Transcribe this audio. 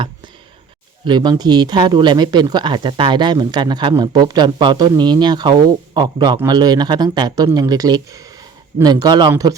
หรือบางทีถ้าดูแลไม่เป็นก็อาจจะตายได้เหมือนกันนะคะ เหมือนโป๊ปจอห์นปอลต้นนี้เนี่ยเขาออกดอกมาเลยนะคะ ตั้งแต่ต้นยังเล็กๆหนึ่งก็ลองทด